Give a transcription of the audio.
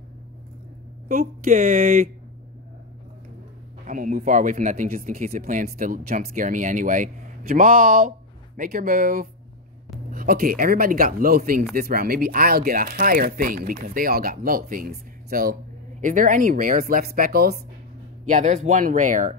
Okay. I'm gonna move far away from that thing just in case it plans to jump scare me anyway. Jamal, make your move. Okay, everybody got low things this round. Maybe I'll get a higher thing because they all got low things. So, is there any rares left, Speckles? Yeah, there's one rare.